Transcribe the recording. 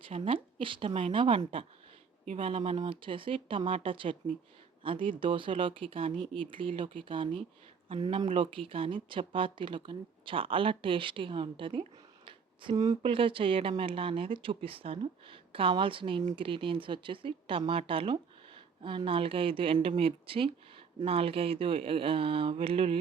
Channel ఇష్టమైన వంట. ఇవాళ మనం వచ్చేసి టమాటా చట్నీ. అది దోశలోకి కానీ, ఇడ్లీలోకి కానీ, అన్నంలోకి కానీ, చపాతీలో కానీ చాలా టేస్టీగా ఉంటుంది. సింపుల్గా చేయడం ఎలా అనేది చూపిస్తాను. కావాల్సిన ఇంగ్రీడియంట్స్ వచ్చేసి టమాటాలు, 4-5 ఎండుమిర్చి, 4-5 వెల్లుల్లి.